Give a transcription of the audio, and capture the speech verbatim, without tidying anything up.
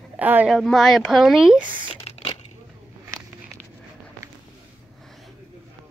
Uh, my ponies.